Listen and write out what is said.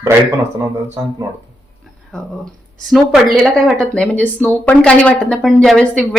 Bright पण असतं ना, त्यांना छान पण वाटतं. हो, स्नो पडलेला काही वाटत नाही, म्हणजे स्नो पण काही वाटत नाही, पण ज्यावेळेस ते.